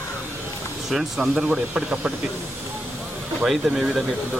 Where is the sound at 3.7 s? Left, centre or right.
Centre.